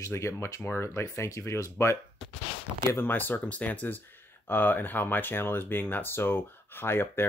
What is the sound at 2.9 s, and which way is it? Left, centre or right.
Speech, left.